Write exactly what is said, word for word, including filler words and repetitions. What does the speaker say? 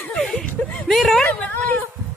Meron?